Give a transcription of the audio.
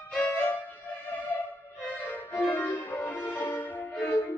(no speech)